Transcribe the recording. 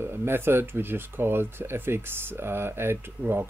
method which is called fx add raw.